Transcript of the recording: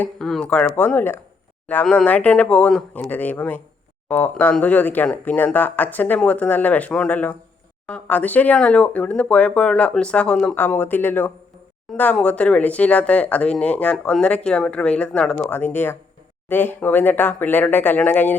കുഴപ്പമൊന്നുമില്ല, എല്ലാം നന്നായിട്ട് തന്നെ പോകുന്നു. എന്റെ ദൈവമേ. അപ്പോൾ നന്ദു ചോദിക്കാണ്, പിന്നെന്താ അച്ഛന്റെ മുഖത്ത് നല്ല വിഷമമുണ്ടല്ലോ? ആ അത് ശരിയാണല്ലോ, ഇവിടുന്ന് പോയപ്പോഴുള്ള ഉത്സാഹമൊന്നും ആ മുഖത്തില്ലല്ലോ. എന്താ മുഖത്തൊരു വെളിച്ചമില്ലാത്ത? അത് പിന്നെ ഞാൻ 1.5 കിലോമീറ്റർ വെയിലത്ത് നടന്നു, അതിന്റെയാ. ദേ ഗോവിന്ദേട്ടാ, പിള്ളേരുടെ കല്യാണം കഴിഞ്ഞതിന്.